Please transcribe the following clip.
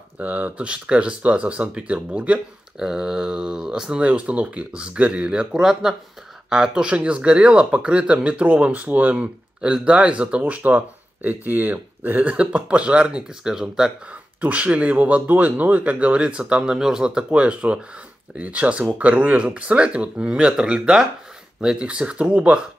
Точно такая же ситуация в Санкт-Петербурге. Основные установки сгорели аккуратно, а то, что не сгорело, покрыто метровым слоем льда из-за того, что эти пожарники, скажем так, тушили его водой. Ну и, как говорится, там намерзло такое, что сейчас его корежит. Представляете, вот метр льда на этих всех трубах.